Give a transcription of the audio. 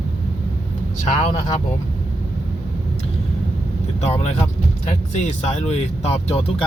เช้านะครับผม ติดต่อมาเลยครับ แท็กซี่สายลุยตอบโจทย์ทุกการ